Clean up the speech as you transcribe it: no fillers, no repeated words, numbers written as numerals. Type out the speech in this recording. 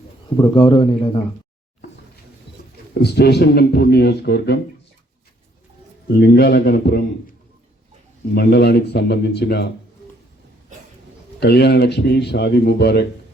ఇప్పుడు గౌరవనీయులైన స్టేషన్ ఘన్పూర్ నియోజకవర్గం లింగాల ఘనపురం మండలానికి సంబంధించిన కళ్యాణలక్ష్మి షాదీ ముబారక్.